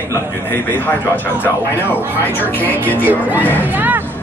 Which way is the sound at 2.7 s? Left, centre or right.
Left.